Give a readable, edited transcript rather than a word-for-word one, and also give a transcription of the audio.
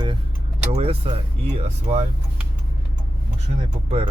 Колеса і асфальт машини попереду.